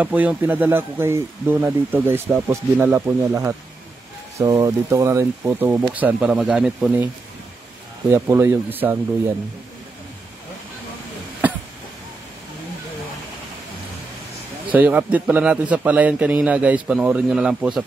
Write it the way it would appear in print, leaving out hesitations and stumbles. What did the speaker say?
Po yung pinadala ko kay Duna dito guys, tapos dinala po niya lahat. So dito ko na rin po ito bubuksan para magamit po ni Kuya Puloy yung isang duyan. So yung update pala natin sa palayan kanina guys, panoorin nyo na lang po sa